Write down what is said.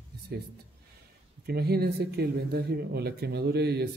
Es este. Porque imagínense que el vendaje o la quemadura ya